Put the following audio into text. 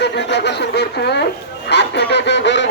দৃষ্টি আকর্ষণ করছি, হাট থেকে যে গরু।